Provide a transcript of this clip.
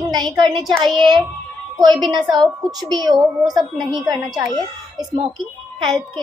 नहीं करनी चाहिए, कोई भी नशा हो, कुछ भी हो, वो सब नहीं करना चाहिए। स्मोकिंग हेल्थ के।